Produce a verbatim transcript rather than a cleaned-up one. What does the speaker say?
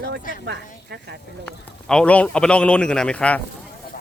โลจักบาทถ้าขายเป็นโล เอาลองเอาไปลองโลหนึ่งกันนะไหมคะ